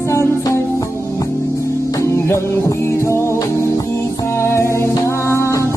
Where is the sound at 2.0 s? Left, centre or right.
Left.